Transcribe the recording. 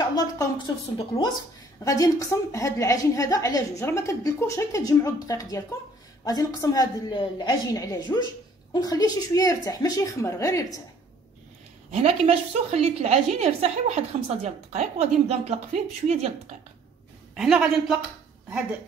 الله تلقاو مكتوب في صندوق الوصف. غادي نقسم هاد العجين هذا على جوج، راه ما كتدلكوش، غير كتجمعوا الدقيق ديالكم. غادي نقسم هاد العجين على جوج ونخليه شي شوية يرتاح، ماشي يخمر غير يرتاح. هنا كما شفتوا خليت العجين يرتاح واحد 5 ديال الدقائق، وغادي نبدا نطلق فيه بشوية ديال الدقيق. هنا غادي نطلق هاد.